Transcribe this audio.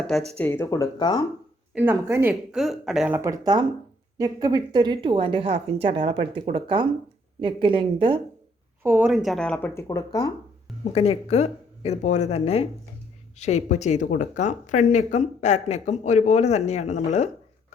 Attach ചെയ്ത് കൊടുക്കാം. ഇനി നമുക്ക് നെക്ക് അടയാളപ്പെടുത്താം. നെക്ക് വിഡ്ത്ത് ഒരു 2.5 ഇഞ്ച് അടയാളപ്പെടുത്തി കൊടുക്കാം. Neck length 4 inch അടയാളപ്പെടുത്തി കൊടുക്കാം. നമുക്ക് നെക്ക് ഇതുപോലെ തന്നെ ഷേപ്പ് ചെയ്ത് കൊടുക്കാം. ഫ്രണ്ട് നെക്കും ബാക്ക് നെക്കും ഒരുപോലെ തന്നെയാണ് നമ്മൾ.